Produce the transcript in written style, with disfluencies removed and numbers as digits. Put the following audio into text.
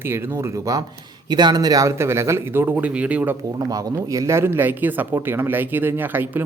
700 രൂപ. ഇതാണിന്ന് രാവിലത്തെ വിലകൾ. ഇതോടുകൂടി വീഡിയോ ഇവിടെ പൂർണ്ണമാകുന്നു. എല്ലാവരും ലൈക്ക് ചെയ്ത് സപ്പോർട്ട് ചെയ്യണം. ലൈക്ക് ചെയ്ത് കഴിഞ്ഞാൽ ഹൈപ്പിലും.